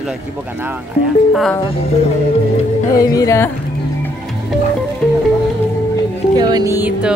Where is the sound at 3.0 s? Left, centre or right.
Centre.